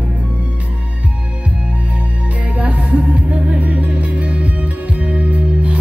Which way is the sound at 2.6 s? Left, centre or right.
Right.